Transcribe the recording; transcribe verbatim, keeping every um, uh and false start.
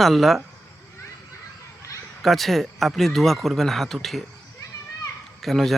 আল্লাহ কাছে আপনি দোয়া করবেন হাত উঠিয়ে। কেন জানেন?